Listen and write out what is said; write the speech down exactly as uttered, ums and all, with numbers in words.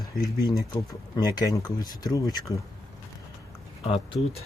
Відбійник об м'якеньку цю трубочку. А тут.